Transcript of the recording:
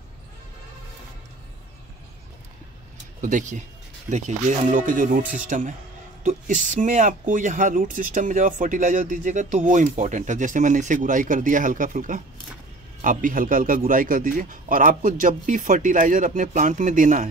तो देखिए ये हम लोग के जो रूट सिस्टम है, तो इसमें आपको यहाँ रूट सिस्टम में जब आप फर्टिलाइज़र दीजिएगा तो वो इम्पोर्टेंट है। जैसे मैंने इसे गुराई कर दिया हल्का फुल्का, आप भी हल्का हल्का गुराई कर दीजिए। और आपको जब भी फर्टिलाइज़र अपने प्लांट में देना है।